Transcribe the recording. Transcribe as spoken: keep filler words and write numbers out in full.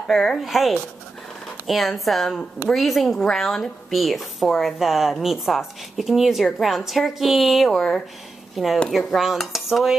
Pepper, hey, and some, we're using ground beef for the meat sauce. You can use your ground turkey or, you know, your ground soy.